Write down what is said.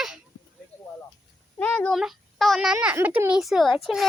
แม่รู้ไหมตอนนั้นอ่ะ มันจะมีเสือใช่ไหม